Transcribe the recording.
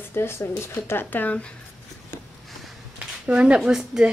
This, let me just put that down. You end up with this.